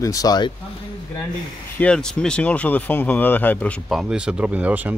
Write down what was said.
Inside. Something is grinding. Here it's missing also the foam from the other high pressure pump. This is a drop in the ocean.